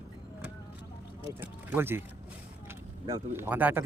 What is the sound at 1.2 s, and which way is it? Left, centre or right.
Speech, centre.